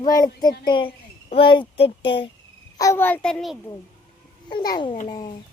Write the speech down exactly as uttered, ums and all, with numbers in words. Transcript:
വെളുത്തിട്ട് വെളുത്തിട്ട് അതുപോലെ തന്നെ ഇതും എന്താ അങ്ങനെ?